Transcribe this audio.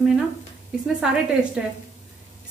में ना, इसमें सारे टेस्ट है।